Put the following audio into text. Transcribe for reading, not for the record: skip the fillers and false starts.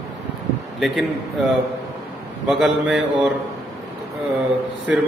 लेकिन बगल में और सिर।